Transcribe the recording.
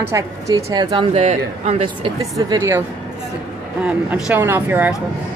Contact details on this. This is a video. I'm showing off your artwork.